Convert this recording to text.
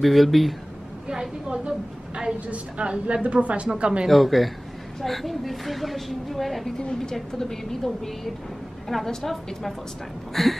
Will be. Yeah, I think I'll let the professional come in. Okay. So I think this is the machinery where everything will be checked for the baby, the weight and other stuff. It's my first time.